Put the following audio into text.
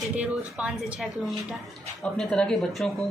थे रोज 5 से 6 किलोमीटर। अपने तरह के बच्चों को।